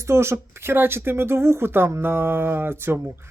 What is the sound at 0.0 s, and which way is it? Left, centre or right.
Speech, right.